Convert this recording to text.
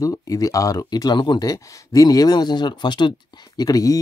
ఇది 6 ఇట్లా అనుకుంటే దీన్ని ఏ విధంగా చేస్తాడు? ఫస్ట్ ఇక్కడ ఈ